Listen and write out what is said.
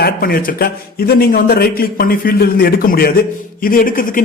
Add பண்ணி வச்சிருக்கேன். இதை நீங்க வந்து ரைட் கிளிக் பண்ணி ஃபீல்டுல இருந்து எடுக்க முடியாது. இது எடுக்கிறதுக்கு.